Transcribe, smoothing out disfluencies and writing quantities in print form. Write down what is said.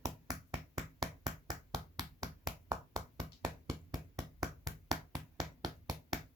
(no speech)